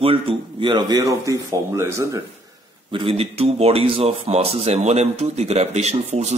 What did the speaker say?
Equal to, we are aware of the formula, isn't it? Between the two bodies of masses m1, m2, the gravitational force